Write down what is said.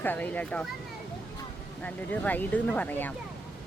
അറിയില്ല കേട്ടോ. നല്ലൊരു റൈഡ് എന്ന് പറയാം.